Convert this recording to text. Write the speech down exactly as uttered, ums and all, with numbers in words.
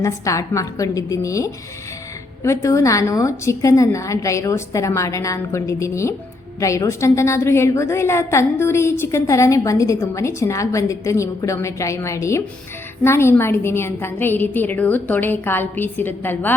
Start ಮಾಡ್ಕೊಂಡಿದ್ದೀನಿ. ಇವತ್ತು ನಾನು ಚಿಕನನ್ನು ಡ್ರೈ ರೋಸ್ಟ್ ಥರ ಮಾಡೋಣ ಅಂದ್ಕೊಂಡಿದ್ದೀನಿ. ಡ್ರೈ ರೋಸ್ಟ್ ಅಂತನಾದರೂ ಹೇಳ್ಬೋದು, ಇಲ್ಲ ತಂದೂರಿ ಚಿಕನ್ ಥರನೇ ಬಂದಿದೆ. ತುಂಬಾ ಚೆನ್ನಾಗಿ ಬಂದಿತ್ತು. ನೀವು ಕೂಡ ಒಮ್ಮೆ ಟ್ರೈ ಮಾಡಿ. ನಾನೇನು ಮಾಡಿದ್ದೀನಿ ಅಂತಂದರೆ, ಈ ರೀತಿ ಎರಡು ತೊಡೆ ಕಾಲು ಪೀಸ್ ಇರುತ್ತಲ್ವ.